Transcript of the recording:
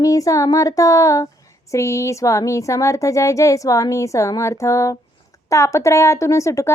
समर्थ. श्री स्वामी समर्थ जय जय स्वामी समर्थ. तापत्रयातून सुटका.